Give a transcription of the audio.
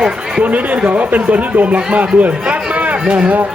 ตัวนี้นี่ถือว่าเป็นตัวที่โดมรักมากด้วย รักมาก นะฮะ